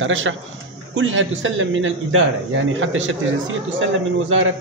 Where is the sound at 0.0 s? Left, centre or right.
Right.